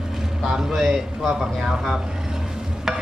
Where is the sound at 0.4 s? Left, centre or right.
Centre.